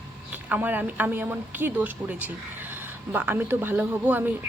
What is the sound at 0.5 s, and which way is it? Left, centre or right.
A woman's voice, right.